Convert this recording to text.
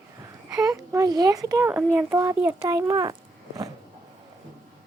ဟမ်ငါရဲစခန်းကိုအမြန်သွားပြီးတော့တိုင်မ။